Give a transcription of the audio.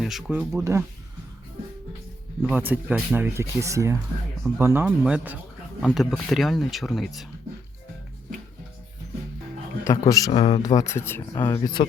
Знижкою буде. 25 навіть якісь є. Банан, мед, антибактеріальний, чорниця. Також 20%